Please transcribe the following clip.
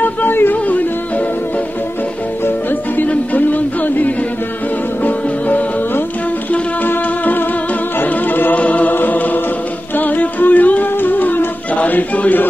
بعيونا مسكنا حلوا ظليلا. هل ترى تعرف يونا، تعرف.